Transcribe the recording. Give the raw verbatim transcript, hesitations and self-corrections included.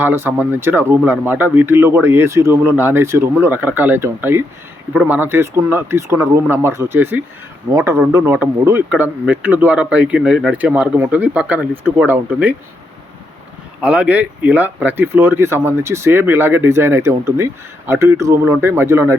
హాల్కి సంబంధించిన రూములు అనమాట. వీటిల్లో కూడా ఏసీ రూములు, నాన్ ఏసీ రూములు రకరకాలైతే ఉంటాయి. ఇప్పుడు మనం తీసుకున్న తీసుకున్న రూమ్ నంబర్స్ వచ్చేసి నూట రెండు, నూట మూడు. ఇక్కడ మెట్ల ద్వారా పైకి నడిచే మార్గం ఉంటుంది. పక్కన లిఫ్ట్ కూడా ఉంటుంది. అలాగే ఇలా ప్రతి ఫ్లోర్కి సంబంధించి సేమ్ ఇలాగే డిజైన్ అయితే ఉంటుంది. అటు ఇటు రూములు ఉంటాయి, మధ్యలో.